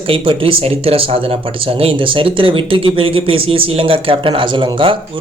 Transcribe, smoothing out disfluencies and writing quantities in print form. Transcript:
கைப்பற்றி சரித்திர சாதனை படைச்சாங்க. இந்த சரித்திர வெற்றிக்கு பிறகு பேசிய ஸ்ரீலங்கா கேப்டன் அசலங்கா,